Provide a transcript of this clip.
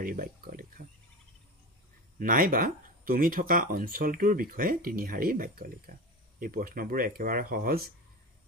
বাক্য লিখা। নাইবা তুমি থকা অঞ্চলটোৰ বিষয়ে তিনিশাৰী বাক্য লিখা। এই প্ৰশ্নবোৰ একেবাৰে সহজ।